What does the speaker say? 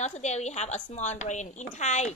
Today we have a small rain in Thai.